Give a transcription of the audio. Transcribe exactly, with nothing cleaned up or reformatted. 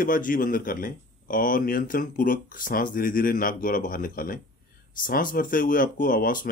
के बाद जीभ अंदर कर लें और नियंत्रण पूर्वक सांस धीरे धीरे नाक द्वारा बाहर निकालें। सांस भरते हुए आपको आवाज।